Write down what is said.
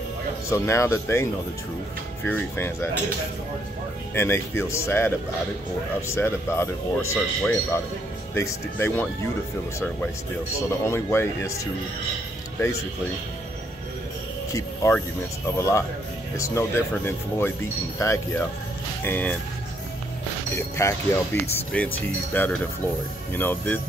So now that they know the truth, Fury fans that is, and they feel sad about it or upset about it or a certain way about it, they want you to feel a certain way still. So the only way is to basically keep arguments of a lie. It's no different than Floyd beating Pacquiao, and if Pacquiao beats Spence, he's better than Floyd. You know,